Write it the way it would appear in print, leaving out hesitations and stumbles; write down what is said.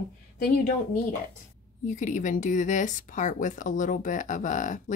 Then you don't need it. You could even do this part with a little bit of a